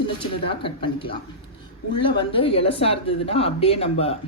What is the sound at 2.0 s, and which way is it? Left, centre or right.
A woman's voice, centre.